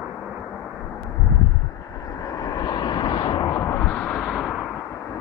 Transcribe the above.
(no speech)